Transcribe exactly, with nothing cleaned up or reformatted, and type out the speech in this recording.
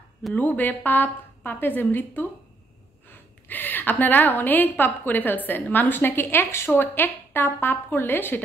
লোভে পাপ, পাপে যে মৃত্যু। আপনারা অনেক পাপ করে ফেলছেন। মানুষ নাকি একশো একটা পাপ করলে সেটা।